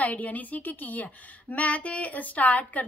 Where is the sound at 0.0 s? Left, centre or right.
Left.